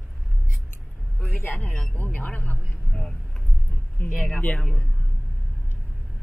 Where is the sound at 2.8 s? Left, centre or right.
Centre.